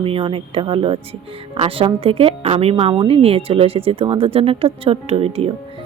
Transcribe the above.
আমি অনেকটা ভালো আছি। আসাম থেকে আমি মামুনি নিয়ে চলে এসেছি তোমাদের জন্য একটা ছোট্ট ভিডিও।